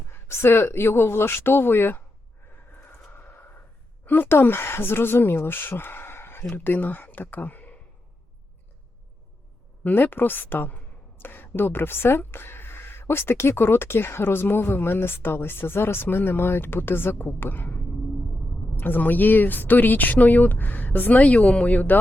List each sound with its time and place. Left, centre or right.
0.1 s speech: left
3.2 s a sound: left
4.0 s speech: left
6.7 s speech: left
9.8 s speech: left